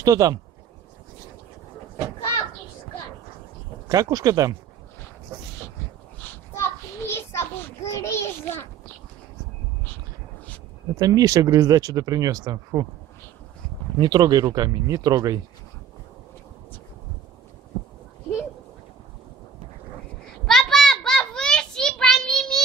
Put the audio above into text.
Что там? Какушка. Какушка там? Так, Миша грызла. Это Миша грыз, да, что-то принес там. Фу. Не трогай руками, не трогай. Папа, повыси.